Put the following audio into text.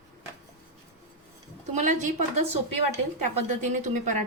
तुम्हाला जी पद्धत सोपी वाटेल त्या पद्धतीने तुम्ही पराठे.